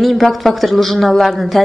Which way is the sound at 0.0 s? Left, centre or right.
Centre.